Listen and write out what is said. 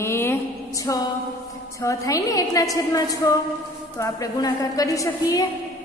6. 6 થાય ને 1ના છેદમાં 6. તો આપણે ગુણાકાર કરી શકીએ.